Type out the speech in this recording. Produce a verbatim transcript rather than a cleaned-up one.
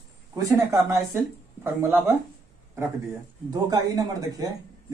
कुछ नहीं करना है, सिर्फ फार्मूला पर रख दिए। दो का ई नंबर देखिए।